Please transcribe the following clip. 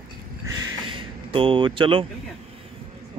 तो चलो।